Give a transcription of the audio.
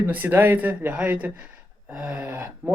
Сідаєте, лягаєте.